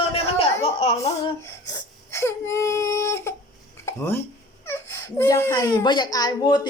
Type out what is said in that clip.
เนี่ยมันก็บ่ออกเนาะ เฮ้ย อยากให้บ่อยากอายหมู่ต